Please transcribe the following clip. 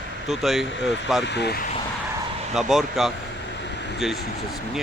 Tutaj w parku na Borkach, gdzieś ich jest mniej.